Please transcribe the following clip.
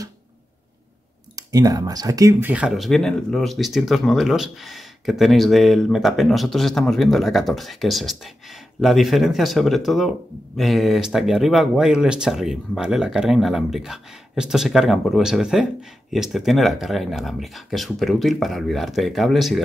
Y nada más. Aquí, fijaros, vienen los distintos modelos que tenéis del MetaPen. Nosotros estamos viendo el A14, que es este. La diferencia sobre todo está aquí arriba, wireless charging, ¿vale? La carga inalámbrica. Estos se cargan por USB-C y este tiene la carga inalámbrica, que es súper útil para olvidarte de cables y de